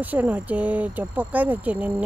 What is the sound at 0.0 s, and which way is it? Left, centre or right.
Speech, centre.